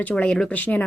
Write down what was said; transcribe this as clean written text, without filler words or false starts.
ಚೋಳ ಎರಡು ಪ್ರಶ್ನೆಯನ್ನು.